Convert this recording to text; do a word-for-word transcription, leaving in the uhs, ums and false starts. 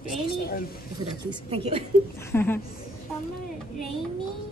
Rainy. Over there, please. Thank you. Summer rainy.